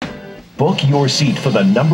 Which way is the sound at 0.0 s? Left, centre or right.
Centre.